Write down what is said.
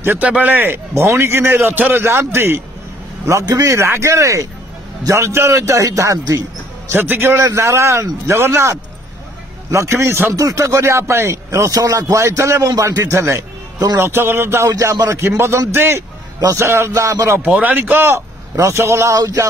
ଯେତେବେଳେ ଭଉଣୀକି ନେଇ ରଥରେ ଯାଆନ୍ତି, ଲକ୍ଷ୍ମୀ ରାଗରେ ଜର୍ଜରିତ ହେଇଥାନ୍ତି। ସେତିକି ବେଳେ ନାରାୟଣ ଜଗନ୍ନାଥ ଲକ୍ଷ୍ମୀ ସନ୍ତୁଷ୍ଟ କରିବା ପାଇଁ ରସଗୋଲା ଖୁଆଇଥିଲେ ଏବଂ ବାଣ୍ଟିଥିଲେ। ତେଣୁ ରସଗୋଲାଟା ହେଉଛି ଆମର କିମ୍ବଦନ୍ତୀ, ରସଗୋଲାଟା ଆମର ପୌରାଣିକ, ରସଗୋଲା ହେଉଛି।